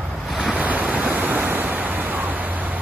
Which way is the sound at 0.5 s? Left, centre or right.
Right.